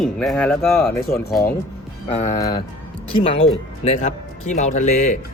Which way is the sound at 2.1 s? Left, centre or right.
Left.